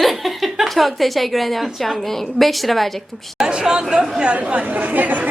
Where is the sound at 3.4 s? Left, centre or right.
Centre.